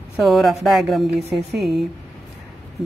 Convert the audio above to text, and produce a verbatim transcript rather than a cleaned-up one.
So rough diagram గీసేసి.